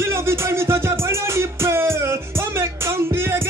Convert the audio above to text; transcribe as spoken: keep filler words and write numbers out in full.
She love it when me touch up on her nipple. I make down the.